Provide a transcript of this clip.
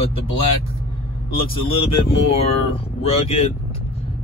But the black looks a little bit more rugged.